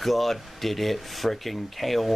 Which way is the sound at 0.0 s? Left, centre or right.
Centre.